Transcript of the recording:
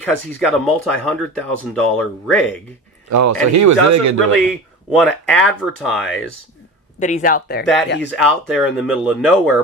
Because he's got a multi-hundred-thousand-dollar rig. Oh, so he was doesn't really want to advertise that he's out there. That he's out there in the middle of nowhere.